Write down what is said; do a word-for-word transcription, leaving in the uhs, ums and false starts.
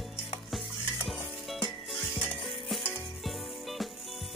(no speech)